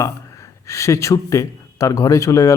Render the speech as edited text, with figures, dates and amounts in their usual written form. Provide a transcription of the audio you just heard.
সে ছুট্টে তার ঘরে চলে গেল।